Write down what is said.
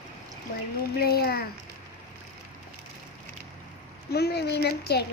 เหมือนนมเลยอ่ะ มันไม่มีน้ำแข็ง